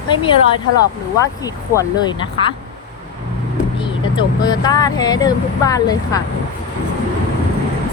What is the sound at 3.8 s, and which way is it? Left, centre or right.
Speech, centre.